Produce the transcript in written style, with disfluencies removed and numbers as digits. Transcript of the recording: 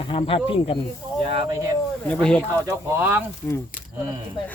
ห้ามพาดพิงกัน อย่าไปเฮ็ด อย่าไปเฮ็ด เข้าเจ้าของ อืม อืม